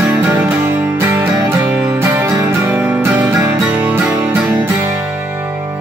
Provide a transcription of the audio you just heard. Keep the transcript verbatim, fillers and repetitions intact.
(no speech)